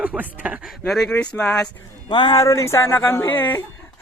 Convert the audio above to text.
Kumusta? Merry Christmas. Mga haruling sana kami.